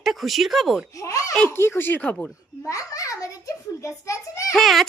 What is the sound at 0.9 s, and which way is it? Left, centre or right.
Speech, left.